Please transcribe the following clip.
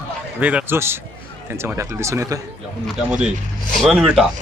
वेगळा जोश त्यांच्यामध्ये आपल्याला दिसून येतोय. आपण विट्यामध्ये रन विटा.